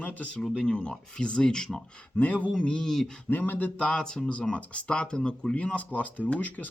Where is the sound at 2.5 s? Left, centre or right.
Left.